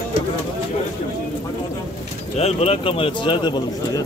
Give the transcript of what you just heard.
Gel bırak kamerayı, ticaret yapalım şurada gel.